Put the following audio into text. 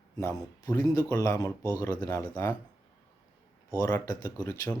நாம் புரிந்து கொள்ளாமல் போகிறதுனால தான் போராட்டத்தை குறித்தும்.